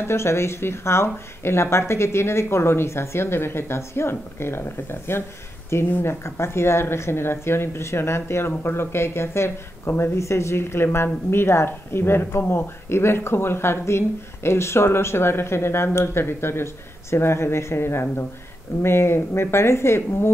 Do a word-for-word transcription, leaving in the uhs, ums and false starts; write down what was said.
Os habéis fijado en la parte que tiene de colonización de vegetación, porque la vegetación tiene una capacidad de regeneración impresionante y a lo mejor lo que hay que hacer, como dice Gilles Clément, mirar y ver cómo, y ver cómo el jardín, el solo se va regenerando, el territorio se va regenerando. Me, me parece muy